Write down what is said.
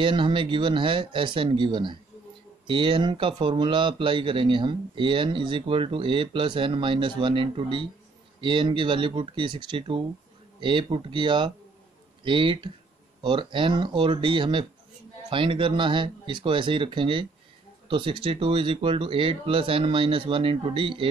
N हमें given है, S N given है। ए एन का फॉर्मूला अप्लाई करेंगे हम। A n is equal to a plus n minus 1 into d। A n की value put की 62, ए पुट किया 8 और एन और डी हमें फाइंड करना है, इसको ऐसे ही रखेंगे। तो 62 is equal to 8 plus n minus 1 into d।